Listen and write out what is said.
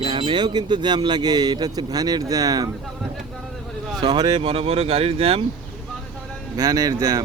গ্রামেও কিন্তু জ্যাম লাগে, এটা হচ্ছে ভ্যানের জ্যাম। শহরে বড় বড় গাড়ির জ্যাম, ভ্যানের জ্যাম।